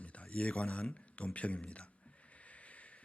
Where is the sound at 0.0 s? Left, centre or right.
Left.